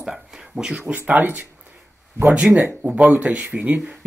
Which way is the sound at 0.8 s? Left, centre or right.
Right.